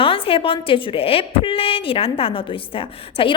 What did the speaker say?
세 번째 줄에 plan이란 단어도 있어요. 자, 이런.